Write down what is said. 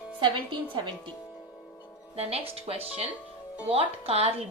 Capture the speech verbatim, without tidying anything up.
seventeen seventy. The next question, what Carl